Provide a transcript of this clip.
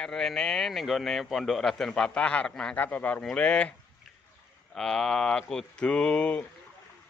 Rene ning gone Pondok Raden Patah arep mangkat atau arep mulih kudu.